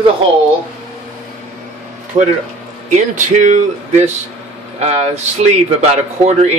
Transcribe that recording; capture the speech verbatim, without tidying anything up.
The hole, put it into this uh, sleeve about a quarter